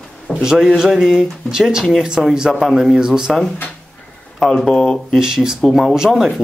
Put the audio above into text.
Że jeżeli dzieci nie chcą iść za Panem Jezusem, albo jeśli współmałżonek